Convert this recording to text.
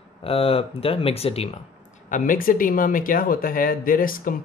The myxedema. अब मिक्सेडीमा में क्या होता है, there is